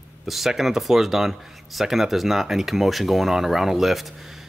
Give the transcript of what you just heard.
The second that the floor is done, second that there's not any commotion going on around a lift,